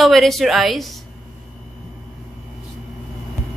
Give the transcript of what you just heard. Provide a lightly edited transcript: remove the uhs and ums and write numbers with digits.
Where is your eyes?